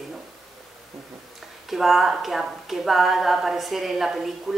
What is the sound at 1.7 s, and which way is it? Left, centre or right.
A woman's voice, centre.